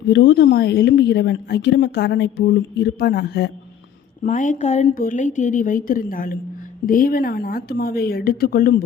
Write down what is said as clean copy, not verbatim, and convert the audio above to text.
விரோதமாய் எழும்புகிறவன் அக்கிரமக்காரனைப் போலும் இருப்பானாக. மாயக்காரன் பொருளை தேடி வைத்திருந்தாலும் தேவன் அவன் ஆத்துமாவை எடுத்துக்கொள்ளும்.